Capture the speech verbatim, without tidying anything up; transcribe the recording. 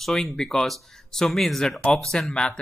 Showing because so means that option method.